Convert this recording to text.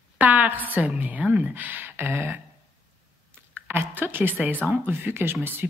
Par semaine, à toutes les saisons, vu que je me suis